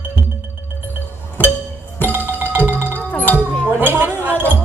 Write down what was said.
วันนี้เป็น